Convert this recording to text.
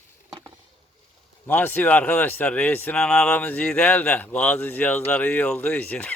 Masif arkadaşlar, reisin aramız iyi değil de bazı cihazlar iyi olduğu için.